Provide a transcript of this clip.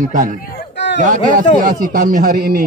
Jadi aspirasi kami hari ini.